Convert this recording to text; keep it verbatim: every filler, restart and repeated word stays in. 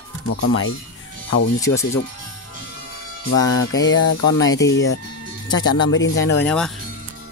Một con máy hầu như chưa sử dụng. Và cái con này thì chắc chắn là made in China nha bác.